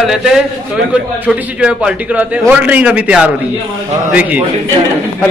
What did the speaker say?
लेते हैं तो इनको छोटी सी जो है पार्टी कराते हैं। कोल्ड ड्रिंक अभी तैयार हो रही है, देखिए।